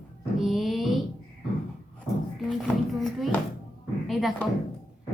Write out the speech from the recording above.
এই টুই টুই টুই টুই, এই দেখো।